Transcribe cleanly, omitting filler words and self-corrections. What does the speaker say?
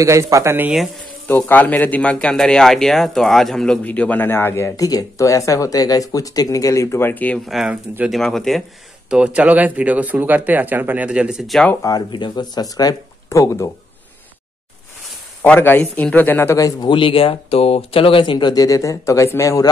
Guys पता नहीं है, तो कल मेरे दिमाग के अंदर ये आइडिया है, तो आज हम लोग वीडियो बनाने आ गए हैं, ठीक है। तो ऐसा होता है गाइस कुछ टेक्निकल यूट्यूबर की जो दिमाग होते हैं। तो चलो गाइस वीडियो को शुरू करते हैं। चैनल पर नहीं तो जल्दी से जाओ और वीडियो को सब्सक्राइब ठोक दो। और गाइस इंट्रो देना तो गाइस भूल ही गया, तो चलो गाइस इंट्रो दे देते हैं। तो गाइस मैं हूँ।